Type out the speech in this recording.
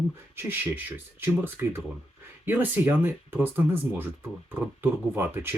чи ще щось, чи морський дрон. І росіяни просто не зможуть проторгувати.